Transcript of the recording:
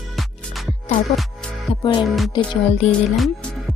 তারপর এর মধ্যে জল দিয়ে দিলাম।